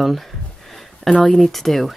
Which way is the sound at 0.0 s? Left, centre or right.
Centre.